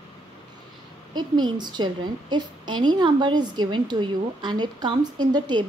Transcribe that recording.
It means, children, if any number is given to you and it comes in the table